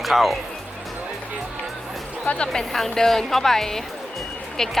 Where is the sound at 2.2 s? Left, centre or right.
Left.